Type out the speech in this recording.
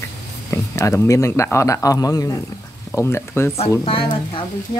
ឲ្យតែមាននឹងដាក់អស់ដាក់អស់ហ្មងខ្ញុំអ៊ំអ្នកធ្វើស្រួល តែបើថាវិញ។